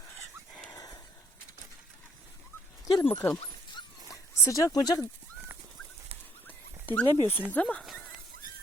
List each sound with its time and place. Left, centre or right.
3.0 s speech: left
3.7 s dog: left
4.4 s speech: left
4.8 s speech: left
6.8 s speech: left
7.8 s dog: centre